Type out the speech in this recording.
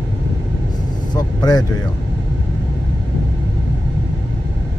Só prédio aí, ó.